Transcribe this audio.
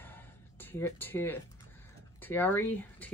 Tiare.